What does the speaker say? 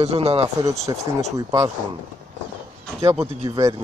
Εδώ να αναφέρω τις ευθύνες που υπάρχουν και από την κυβέρνηση.